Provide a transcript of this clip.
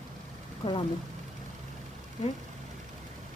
കൊള്ളാമോ?